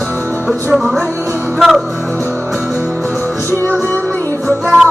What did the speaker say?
But you're my raincoat, shielding me from doubt.